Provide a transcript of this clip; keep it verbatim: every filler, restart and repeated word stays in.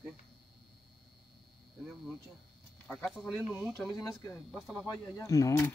Sí. Tenía mucha. Acá está saliendo mucha. A mí se me hace que basta la falla allá. No.